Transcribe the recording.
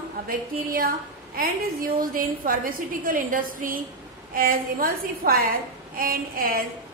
a bacteria, and is used in pharmaceutical industry as emulsifier and as